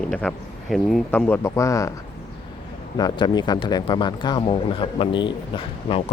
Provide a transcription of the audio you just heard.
นะครับ เห็นตำรวจบอกว่า นะจะมีการแถลงประมาณ 9 โมงนะครับ วันนี้นะเราก็